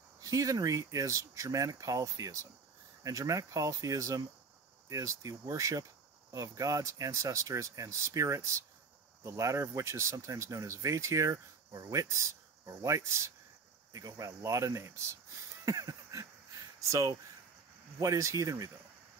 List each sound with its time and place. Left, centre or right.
0.2 s speech: right
15.6 s a sound: right
18.0 s speech: right